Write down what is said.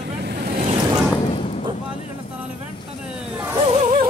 ఇవ్వాలి ఇళ్ల స్థలాలు వెంటనే.